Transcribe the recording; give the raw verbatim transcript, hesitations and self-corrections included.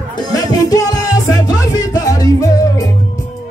Mais pour toi là, c'est trop vite arrivé.